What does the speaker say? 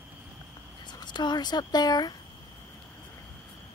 There's some stars up there.